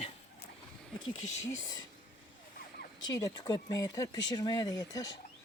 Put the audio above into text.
İki kişiyiz. Çiğ de tüketmeye yeter, pişirmeye de yeter.